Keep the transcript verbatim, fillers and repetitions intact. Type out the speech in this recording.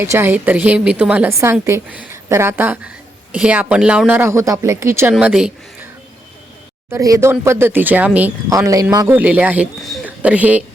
आहे, तर हे मी तुम्हाला सांगते. तर आता हे आपण लावणार आहोत आपल्या किचनमध्ये. तर हे दोन पद्धतीचे आम्ही ऑनलाईन मागवलेले आहेत. तर हे.